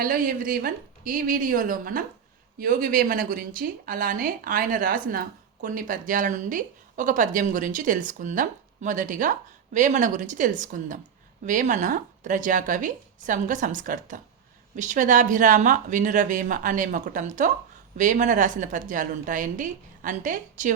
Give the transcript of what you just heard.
Hello everyone, ఈ వీడియోలో మనం యోగి వేమన గురించి అలానే ఆయన రాసిన కొన్ని పద్యాల నుండి ఒక పద్యం గురించి తెలుసుకుందాం. మొదటిగా వేమన గురించి తెలుసుకుందాం. వేమన ప్రజాకవి, సంఘ సంస్కర్త. విశ్వదాభిరామ వినురవేమ అనే మకుటంతో వేమన రాసిన పద్యాలు ఉంటాయండి. అంటే